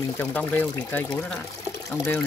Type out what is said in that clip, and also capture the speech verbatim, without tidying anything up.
Mình trồng tong rêu thì cây cối nó đã tong rêu.